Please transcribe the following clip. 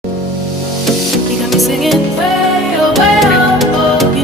You got me singing way oh way oh oh.